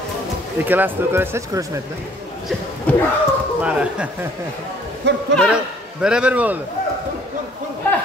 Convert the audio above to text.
Ikkalasi kurashsa kurashmaydi. Mana. Biri bir bo'ldi.